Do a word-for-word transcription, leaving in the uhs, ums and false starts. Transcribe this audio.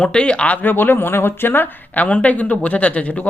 মোটেই আসবে বলে মনে হচ্ছে না, এমনটাই কিন্তু বোঝা যাচ্ছে। যেটুকু।